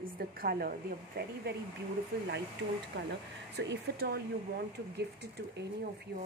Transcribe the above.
Is the color. They are very, very beautiful light toned color. So if at all you want to gift it to any of your